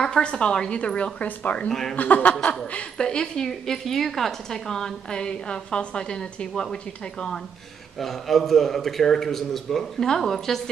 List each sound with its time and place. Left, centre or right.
0.0 s a woman's voice: centre
1.7 s a woman's voice: centre
2.0 s speech: left
3.0 s a woman's voice: centre